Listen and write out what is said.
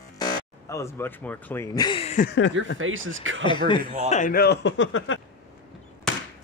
That was much more clean. Your face is covered in water. I know.